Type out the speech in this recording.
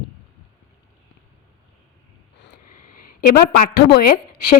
এবার পাঠ্য বইয়ের শেষ।